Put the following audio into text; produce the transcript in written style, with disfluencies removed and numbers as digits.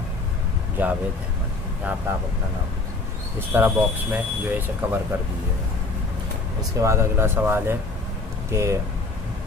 जावेद अहमद, यहाँ पर आप अपना नाम इस तरह बॉक्स में जो है इसे कवर कर दीजिएगा। इसके बाद अगला सवाल है कि।